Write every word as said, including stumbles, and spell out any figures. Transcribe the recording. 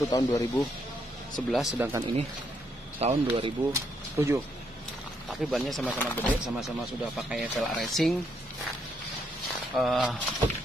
Tahun dua ribu sebelas, sedangkan ini tahun dua ribu tujuh. Tapi bannya sama-sama gede, sama-sama sudah pakai velg racing. Uh,